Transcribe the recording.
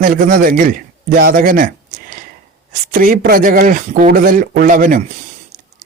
നിൽക്കുന്നതെങ്കിൽ ജാതകന് സ്ത്രീ പ്രജകൾ കൂടുതൽ ഉള്ളവനും.